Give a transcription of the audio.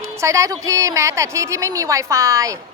ใช้ได้ทุกที่แม้แต่ที่ที่ไม่มี Wi-Fi.